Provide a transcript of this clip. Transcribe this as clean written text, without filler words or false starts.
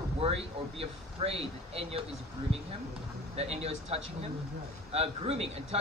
Worry or be afraid that Enyo is grooming him, that Enyo is touching him. Grooming and